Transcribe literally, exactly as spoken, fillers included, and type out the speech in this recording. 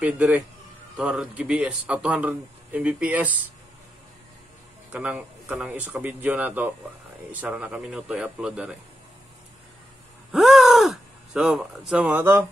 Speed dire two hundred K B S, ah, two hundred M B P S. Kanang kanang isa ka video na to, isa ra na ka minuto i-upload dere. Ah! So, so mga to.